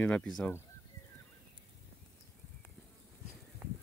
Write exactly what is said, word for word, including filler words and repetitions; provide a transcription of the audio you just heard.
Nie napisał.